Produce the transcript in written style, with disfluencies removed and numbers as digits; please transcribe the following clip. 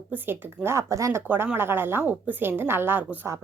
உப்பு சேர்த்துக்குங்க. அப்போ தான் இந்த குடமிளகாலெல்லாம் உப்பு சேர்ந்து நல்லாயிருக்கும் சாப்பிட.